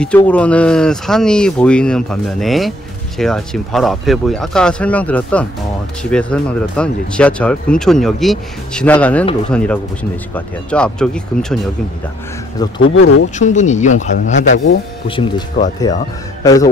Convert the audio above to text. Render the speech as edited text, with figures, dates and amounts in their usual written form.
뒤쪽으로는 산이 보이는 반면에 제가 지금 바로 앞에 아까 설명드렸던 집에서 설명드렸던 이제 지하철 금촌역이 지나가는 노선이라고 보시면 되실 것 같아요. 저 앞쪽이 금촌역입니다. 그래서 도보로 충분히 이용 가능하다고 보시면 되실 것 같아요. 그래서